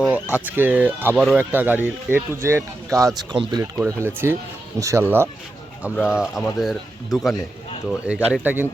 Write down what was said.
আজকে আবারও একটা গাড়ির A to Z কাজ কমপ্লিট করে ফেলেছি ইনশাল্লাহ আমরা আমাদের দোকানে। তো এই গাড়িটা কিন্তু।